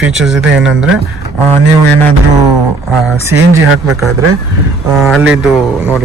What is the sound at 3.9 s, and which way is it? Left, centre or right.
Speech, centre.